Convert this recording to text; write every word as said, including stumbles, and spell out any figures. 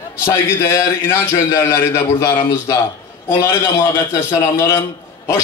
Saygıdeğer inanç önderleri de burada aramızda. Onları da muhabbetle selamlarım. Hoş.